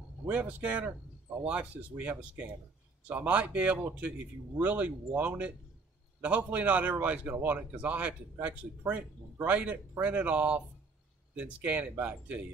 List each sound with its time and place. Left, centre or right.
0.3 s a man's voice: right